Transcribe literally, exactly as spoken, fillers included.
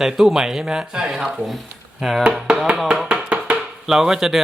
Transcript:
ส่ตู้ใหม่ใช่ไหมฮะ ใช่ครับผม อ่าแล้วเราเราก็จะเดิน